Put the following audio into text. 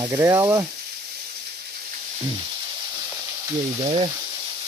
Magrela. E a ideia?